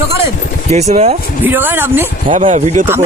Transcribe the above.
করেন? কি হয়েছে ভাইয়া? ভিডিও করেন আপনি? হ্যাঁ ভাইয়া, ভিডিও তো।